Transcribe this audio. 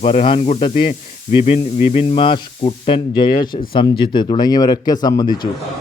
ഫർഹാൻ കുട്ടത്തി, വിപിൻ മാഷ്, കുട്ടൻ, ജയേഷ്, സംജിത്ത് തുടങ്ങിയവരൊക്കെ സംബന്ധിച്ചു.